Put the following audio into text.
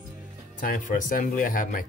Time for assembly. I have my